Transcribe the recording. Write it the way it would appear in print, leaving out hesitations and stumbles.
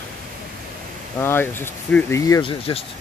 Aye, it's just throughout the years, it's just